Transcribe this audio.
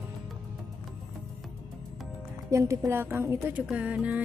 Yang di belakang itu juga, nah.